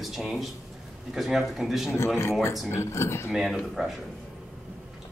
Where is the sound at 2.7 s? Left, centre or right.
Left.